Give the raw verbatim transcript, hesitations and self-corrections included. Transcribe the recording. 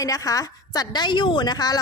นะคะ จัดได้อยู่นะคะ